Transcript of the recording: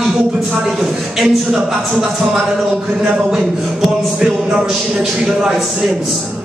Whole battalion enter the battle that a man alone could never win. Bonds built, nourishing the tree of life's limbs.